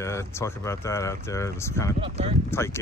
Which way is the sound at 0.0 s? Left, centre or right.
Centre.